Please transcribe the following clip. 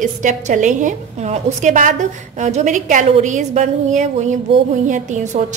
Step चले हैं। उसके बाद जो मेरी कैलोरीज बर्न हुई हैं वो हुई हैं 306।